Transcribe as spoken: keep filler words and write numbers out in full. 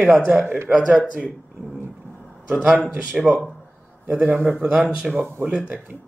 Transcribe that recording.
রাজা রাজার যে প্রধান যে সেবক, যাদের আমরা প্রধান সেবক বলে থাকি।